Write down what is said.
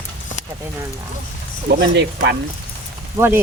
ก็ไปนั่งเอา บ่แม่นเลขฝัน บ่ได้